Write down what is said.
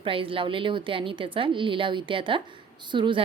Price लावलेले होते आणि त्याचा लिलाव इथे आता सुरू झाला.